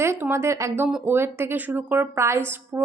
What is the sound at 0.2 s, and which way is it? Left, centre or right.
A woman's voice, right.